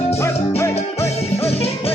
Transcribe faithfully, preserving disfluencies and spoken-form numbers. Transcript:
เฮ้ยเฮ้ยเฮ้ยเฮ้ย